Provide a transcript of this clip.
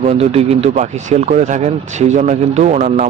বন্ধুটি কিন্তু পাখি সেল করে থাকেন, সেই জন্য কিন্তু ওনার নাম।